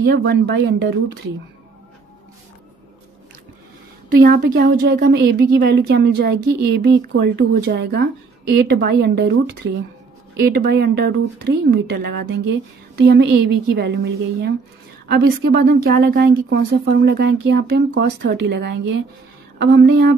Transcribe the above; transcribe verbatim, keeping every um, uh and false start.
है one by under root three. तो यहाँ पे क्या हो जाएगा, हमें ए बी की वैल्यू क्या मिल जाएगी, A B equal to हो जाएगा eight by under root three, eight by under root three metre लगा देंगे। तो ये हमें ए बी की वैल्यू मिल गई है। अब इसके बाद हम क्या लगाएंगे, कौन सा फॉर्मूला लगाएंगे, यहाँ पे हम कॉस थर्टी लगाएंगे। अब हमने यहाँ।